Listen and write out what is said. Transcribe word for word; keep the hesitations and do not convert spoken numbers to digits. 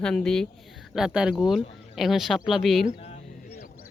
কান্দি, রাতারগুল, এখন শাপলা বিল।